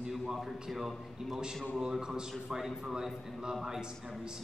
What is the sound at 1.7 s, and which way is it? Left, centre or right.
Speech, centre.